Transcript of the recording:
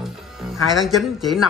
2 tháng 9 chỉ.